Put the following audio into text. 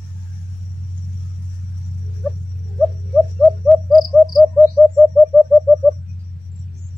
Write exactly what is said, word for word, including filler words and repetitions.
(no speech)